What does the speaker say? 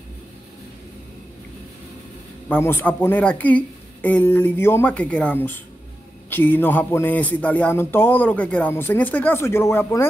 Vamos a poner aquí el idioma que queramos. Chino, japonés, italiano, todo lo que queramos. En este caso yo lo voy a poner.